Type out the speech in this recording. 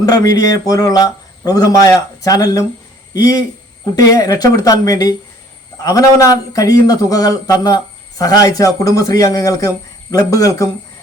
കുണ്ടറ മീഡിയയെ പോലുള്ള പ്രബുദ്ധമായ ചാനലിനും ഈ കുട്ടിയെ രക്ഷപ്പെടുത്താൻ വേണ്ടി അവനവനാൽ കഴിയുന്ന തുകകൾ തന്ന സഹായിച്ച കുടുംബശ്രീ അംഗങ്ങൾക്കും ക്ലബ്ബുകൾക്കും.